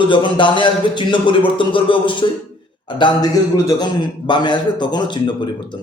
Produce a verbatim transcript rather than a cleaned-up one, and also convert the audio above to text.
যখন ডানে আসবে, চিহ্ন পরিবর্তন করবে অবশ্যই, আর ডান দিকের গুলো যখন বামে আসবে, তখনও চিহ্ন পরিবর্তন।